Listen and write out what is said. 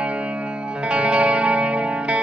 (no speech)